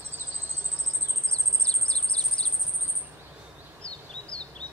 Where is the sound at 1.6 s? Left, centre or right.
Centre.